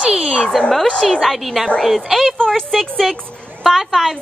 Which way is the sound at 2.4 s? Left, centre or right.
Centre.